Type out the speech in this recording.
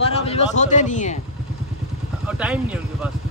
12 बजे सोते नहीं है और टाइम नहीं है उनके पास।